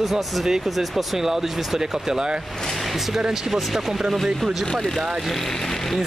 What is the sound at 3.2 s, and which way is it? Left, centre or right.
Speech, centre.